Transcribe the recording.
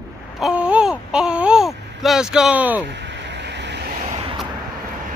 Oh, oh, let's go.